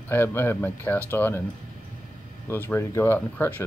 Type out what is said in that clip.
I had my cast on and was ready to go out in crutches.